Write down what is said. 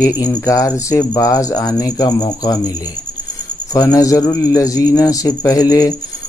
कि इनकार से बाज आने का मौका मिले। फनज़रुल्लज़ीना से पहले।